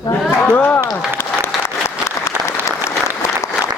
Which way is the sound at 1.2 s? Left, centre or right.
Left.